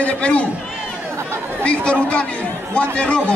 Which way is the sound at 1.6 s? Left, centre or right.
Left.